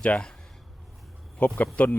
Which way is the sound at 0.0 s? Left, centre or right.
Left.